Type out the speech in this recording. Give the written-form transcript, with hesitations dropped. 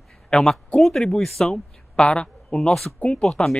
É uma contribuição para o nosso comportamento.